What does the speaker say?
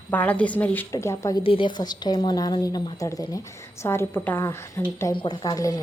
ಭಾಳ ದಿವ್ಸ ಮೇಲೆ ಇಷ್ಟು ಗ್ಯಾಪ್ ಆಗಿದ್ದು ಇದೇ ಫಸ್ಟ್ ಟೈಮು ನಾನು ನೀನು ಮಾತಾಡ್ದೇನೆ. ಸಾರಿ ಪುಟ್ಟ, ನನಗೆ ಟೈಮ್ ಕೊಡೋಕ್ಕಾಗಲಿಲ್ಲ.